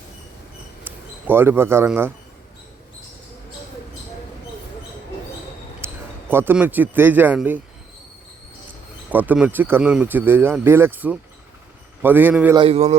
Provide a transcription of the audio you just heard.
Quality ప్రకారంగా. కొత్త మిర్చి తేజ అండి. కొత్త మిర్చి కర్నూలు మిర్చి తేజ డీలక్స్ 15,500.